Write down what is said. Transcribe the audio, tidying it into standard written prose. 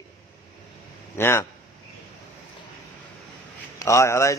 Nha. Rồi ở đây.